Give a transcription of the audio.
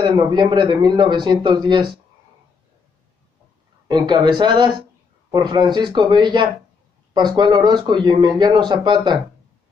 De noviembre de 1910, encabezadas por Francisco Villa, Pascual Orozco y Emiliano Zapata.